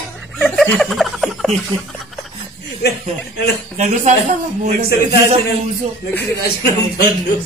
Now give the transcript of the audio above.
Nagsalita sa lalamunan. Nagsalita siya ng puso. Nagsalita siya ng bado.